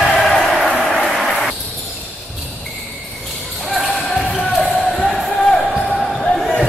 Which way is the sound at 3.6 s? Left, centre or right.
Centre.